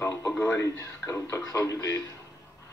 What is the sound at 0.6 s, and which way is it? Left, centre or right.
Speech, left.